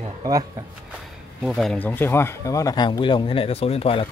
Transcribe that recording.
Các bác mua về làm giống chơi hoa. Các bác đặt hàng vui lòng liên hệ theo số điện thoại là.